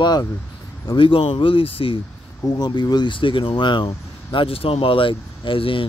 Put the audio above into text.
And we gonna really see who gonna be really sticking around. Not just talking about like as in.